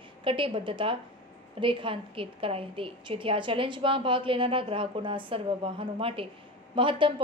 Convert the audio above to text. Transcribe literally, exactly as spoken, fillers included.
કટિબદ્ધતા રેખાંકિત કરાઈ હતી, જેથી આ ચેલેન્જમાં ભાગ લેનારા ગ્રાહકોના સર્વ વાહનો માટે મહત્તમ.